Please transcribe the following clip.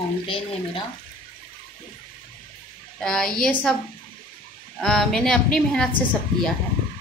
Mountain है मेरा। ये सब मैंने अपनी मेहनत से सब किया है।